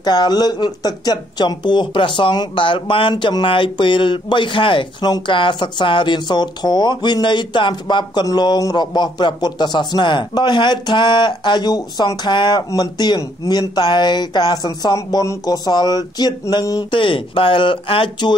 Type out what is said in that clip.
ការលើកទឹកចិត្តចំពោះព្រះសង្ឃដែលបានចំណាយពេល3ខែក្នុងការសិក្សារៀនសូត្រធម៌វិន័យតាមច្បាប់គន្លងរបស់ព្រះពុទ្ធសាសនាដោយហេតុថាអាយុសង្ខារមិនទៀងមានតែការសន្សំបុណ្យកុសលជាតិនឹងទេដែលអាចជួយ។